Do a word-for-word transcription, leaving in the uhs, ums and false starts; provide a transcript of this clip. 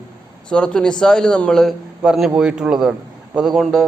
സൂറത്തു നിസായിൽ നമ്മൾ പറഞ്ഞു പോയിട്ടുള്ളതാണ്. അപ്പോൾ അതുകൊണ്ട്.